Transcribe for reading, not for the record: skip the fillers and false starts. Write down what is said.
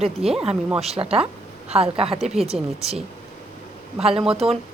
দিয়ে আমি মশলাটা হালকা হাতে ভেজে নিচ্ছি। ভালো মতন।